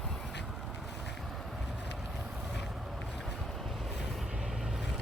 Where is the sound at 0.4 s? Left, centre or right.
Centre.